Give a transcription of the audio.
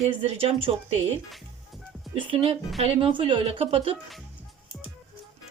Gezdireceğim, çok değil. Üstünü alüminyum folyo ile kapatıp.